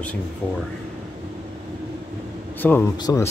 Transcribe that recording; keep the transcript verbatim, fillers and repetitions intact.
Seen before. Some of them, some of the